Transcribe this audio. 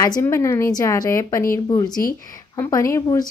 आज हम बनाने जा रहे हैं पनीर भुर्जी। हम पनीर भुर्जी।